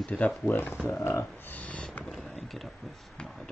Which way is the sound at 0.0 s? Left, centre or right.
Centre.